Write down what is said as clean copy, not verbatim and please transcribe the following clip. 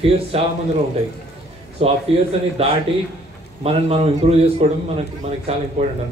Fears చాలా మందిలో ఉంటాయి. సో ఆ ఫియర్స్ అని దాటి మనల్ని మనం ఇంప్రూవ్ చేసుకోవడం మనకి చాలా ఇంపార్టెంట్.